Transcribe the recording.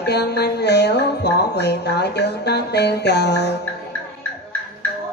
Chân minh liễu, phổ nguyện tội chương tất tiêu trừ.